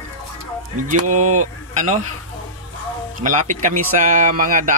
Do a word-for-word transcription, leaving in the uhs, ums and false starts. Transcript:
Medyo ano, malapit kami sa mga daan.